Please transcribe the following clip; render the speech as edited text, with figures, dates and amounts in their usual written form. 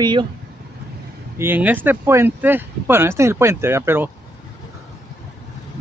Río. Y en este puente, bueno, este es el puente, ¿verdad? Pero